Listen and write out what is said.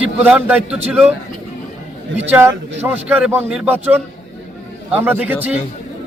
প্রধান দায়িত্ব ছিল বিচার, সংস্কার এবং নির্বাচন। আমরা দেখেছি।